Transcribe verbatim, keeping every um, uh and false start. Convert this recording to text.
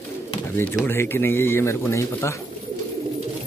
अब ये जोड़ है कि नहीं है ये मेरे को नहीं पता।